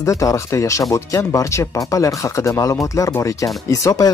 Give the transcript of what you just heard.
Tarixda yashab o'tgan barcha papalar haqida ma'lumotlar bor ekan. Iso.